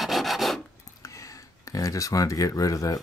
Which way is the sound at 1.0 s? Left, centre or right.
Left.